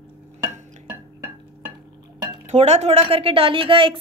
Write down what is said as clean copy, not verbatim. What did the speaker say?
थोड़ा थोड़ा करके डालिएगा, एक